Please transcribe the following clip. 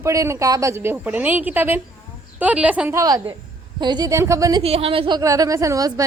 પડે ને કે આ બાજુ બેહવું પડે નહીં ગીતાબેન, તો જ લેસન થવા દે. હજી તેને ખબર નથી, સામે છોકરા રમે છે ને વસભાઈ.